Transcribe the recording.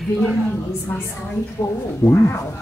Viennese Masquerade Ball. Wow.